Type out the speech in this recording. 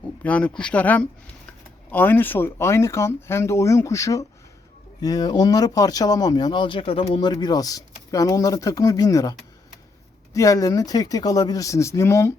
Yani kuşlar hem aynı soy, aynı kan hem de oyun kuşu. Onları parçalamam yani. Alacak adam onları bir alsın. Yani onların takımı 1000 lira. Diğerlerini tek tek alabilirsiniz. Limon.